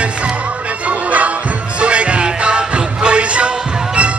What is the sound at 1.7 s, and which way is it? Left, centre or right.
Music, right.